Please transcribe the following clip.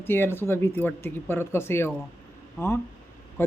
यायला सुद्धा भीती वाटते की परत कसं यावं. हां.